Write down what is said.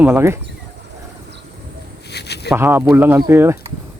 Malaki. Pahabol lang ang tira.